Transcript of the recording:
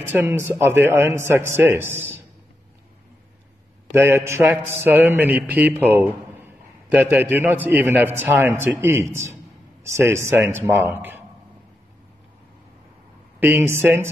Victims of their own success. They attract so many people that they do not even have time to eat, says St. Mark. Being sent